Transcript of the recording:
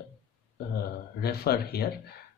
refer here.